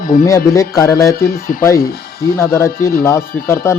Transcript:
भूमी अभिलेख कार्यालयातील शिपाई 3000ची लाच स्वीकारताना.